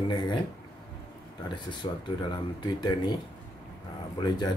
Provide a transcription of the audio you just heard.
Kan? Ada sesuatu dalam Twitter ni. Boleh jadi.